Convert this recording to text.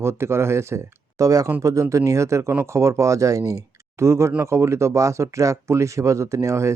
ভর্তি করা হয়েছে। তবে এখন পর্যন্ত নিহতের কোনো খবর পাওয়া যায়নি। দুর্ঘটনা কবলিত বাস ও ট্রাক পুলিশ হেফাজতে নেওয়া হয়েছে।